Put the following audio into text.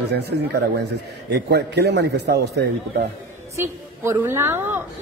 Nicaragüenses. ¿Qué le ha manifestado a usted, diputada? Sí, por un lado,